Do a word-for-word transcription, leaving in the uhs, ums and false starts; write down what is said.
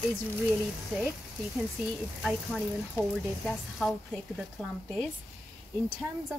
Is really thick. You can see it, I can't even hold it. That's how thick the clump is. In terms of